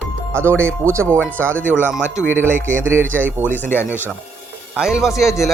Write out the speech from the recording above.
അതോടെ പൂച്ച പോവാൻ സാധ്യതയുള്ള മറ്റു വീടുകളെ കേന്ദ്രീകരിച്ചായി പോലീസിന്റെ അന്വേഷണം. അയൽവാസിയായ